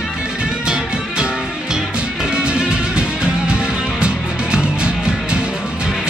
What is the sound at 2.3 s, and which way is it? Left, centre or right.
Music, centre.